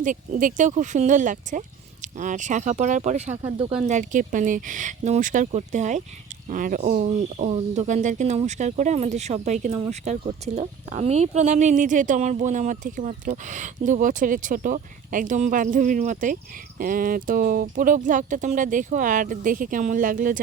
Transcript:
দেখতেও খুব সুন্দর লাগছে। আর শাখা পড়ার পরে শাখার দোকানদারকে মানে নমস্কার করতে হয়। আর ও ও দোকানদারকে নমস্কার করে আমাদের সবাইকে নমস্কার করছিল। আমি প্রণাম নিইনি, যেহেতু আমার বোন আমার থেকে মাত্র 2 বছরের ছোট, একদম বান্ধবীর মতোই। তো পুরো ব্লগটা তোমরা দেখো আর দেখে কেমন লাগলো।